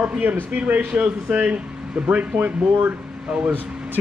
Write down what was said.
RPM to speed ratio is the same. The breakpoint board was